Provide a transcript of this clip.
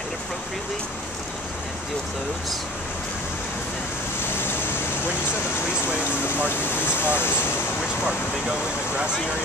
Inappropriately. I have to deal with those. When you said the police went into the park, the police cars, which park? Did they go in the grassy area?